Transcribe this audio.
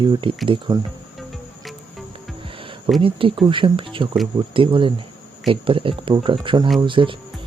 ভিডিওটি দেখুন। অভিনেত্রী কৌশাম্বী চক্রবর্তী বলেন, একবার এক প্রোডাকশন হাউসের